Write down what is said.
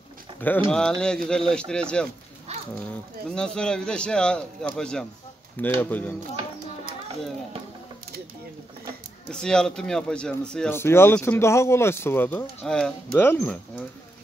Değil mi? Mahalleye güzelleştireceğim. Bundan sonra bir de şey yapacağım. Ne yapacaksın? Isı yalıtım yapacağım. Isı yalıtım daha kolay sıvada. He. Değil mi? Evet.